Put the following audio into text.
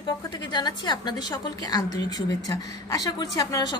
পক্ষ থেকে জানাচ্ছি আপনাদের সকলকে আন্তরিক শুভেচ্ছা। আশা করছি আপনারা।